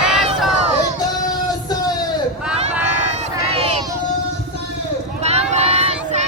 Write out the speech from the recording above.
एकच साहेब. बाबासाहेब. बाबासाहेब.